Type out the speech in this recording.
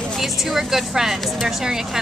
These two are good friends. They're sharing a